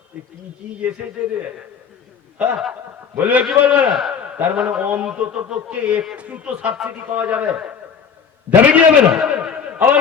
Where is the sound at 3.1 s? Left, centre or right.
Right.